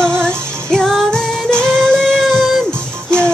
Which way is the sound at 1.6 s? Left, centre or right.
Centre.